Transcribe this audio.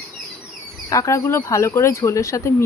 কাঁকড়াগুলো ভালো করে ঝোলের সাথে।